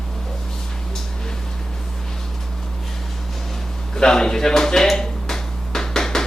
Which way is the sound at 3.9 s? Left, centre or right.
Centre.